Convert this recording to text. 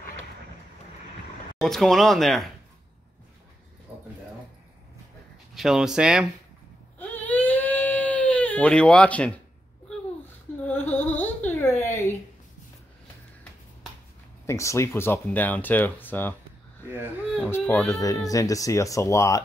What's going on there? Up and down. Chilling with Sam? What are you watching? Hungry. I think sleep was up and down too, so Yeah. That was part of it. He was in to see us a lot.